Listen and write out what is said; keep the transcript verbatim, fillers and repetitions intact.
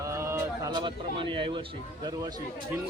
सालाबादप्रमाणे यावर्षी दरवर्षी हिंद.